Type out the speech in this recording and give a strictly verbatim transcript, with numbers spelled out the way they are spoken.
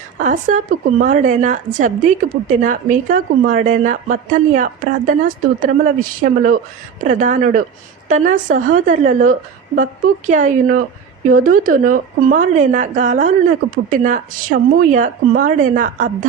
ఆసాపు కుమారుడైన జబ్దీకి పుట్టిన మీకా కుమారుడైన మత్తన్యా ప్రార్థనా స్తోత్రముల విషయములో ప్రధానుడు. తన సహోదరులలో బక్బుక్యాయును యెదూతూను కుమారుడైన గాలాలునకు పుట్టిన షమ్మూయ కుమారుడైన అబ్దా.